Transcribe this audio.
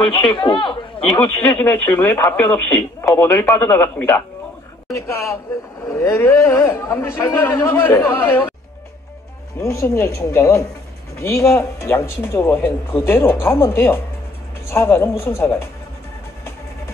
취했고 이후 취재진의 질문에 답변 없이 법원을 빠져나갔습니다. 네. 윤석열 총장은 네가 양심적으로 한 그대로 가면 돼요. 사과는 무슨 사과예요?